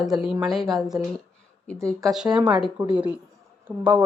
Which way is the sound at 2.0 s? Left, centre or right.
Centre.